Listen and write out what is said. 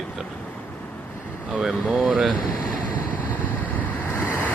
Вітер. Але море.